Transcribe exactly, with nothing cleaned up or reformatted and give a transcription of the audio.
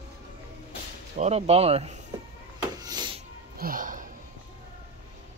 What a bummer.